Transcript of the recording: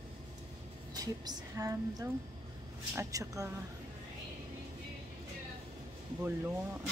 Chips ham daw. At saka bologna.